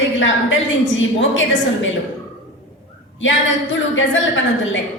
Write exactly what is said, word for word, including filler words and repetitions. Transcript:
ಉಡಲ್ದಿಂಜಿ ಮೋಕೆದ ಸೊಲ್ಮೆಲು. ಯಾನ ತುಳು ಗಜಲ್ ಪನೊಂದುಲ್ಲೆ.